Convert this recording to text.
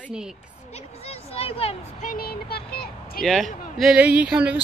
Snakes. Look for the slow worms, putting it in the bucket. Take Yeah. Lily, you come look.